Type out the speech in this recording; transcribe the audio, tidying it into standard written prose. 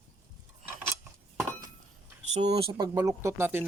So sa pagbaluktot natin.